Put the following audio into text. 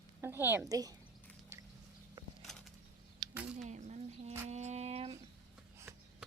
มันแหมติ มันแหมมันแหม